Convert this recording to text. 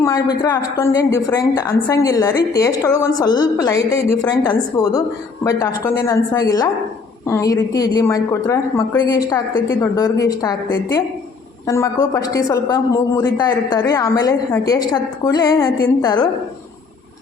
ಮಾಡಿಬಿಟ್ರೆ ಅಷ್ಟೊಂದೇನು ಡಿಫ್ರೆಂಟ್ ಅನ್ಸಂಗಿಲ್ಲ ರೀ. ಟೇಸ್ಟ್ ಒಳಗೆ ಒಂದು ಸ್ವಲ್ಪ ಲೈಟಾಗಿ ಡಿಫ್ರೆಂಟ್ ಅನ್ಸ್ಬೋದು, ಬಟ್ ಅಷ್ಟೊಂದೇನು ಅನ್ಸಂಗಿಲ್ಲ. ಈ ರೀತಿ ಇಡ್ಲಿ ಮಾಡಿಕೊಟ್ರೆ ಮಕ್ಕಳಿಗೆ ಇಷ್ಟ ಆಗ್ತೈತಿ, ದೊಡ್ಡವ್ರಿಗೆ ಇಷ್ಟ ಆಗ್ತೈತಿ. ನನ್ನ ಮಕ್ಕಳು ಫಸ್ಟಿಗೆ ಸ್ವಲ್ಪ ಮೂಗು ಮುರಿತಾ ಇರ್ತಾರೆ, ಆಮೇಲೆ ಟೇಸ್ಟ್ ಹತ್ತ ಕೂಡಲೇ ತಿಂತಾರೆ.